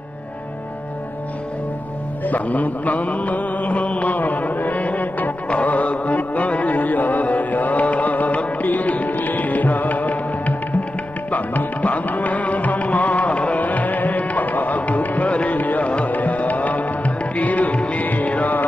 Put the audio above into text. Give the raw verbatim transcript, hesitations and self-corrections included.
धन धन हमारे भाग कर आया पीर मेरा, धन धन हमारे भाग कर आया पीर मेरा।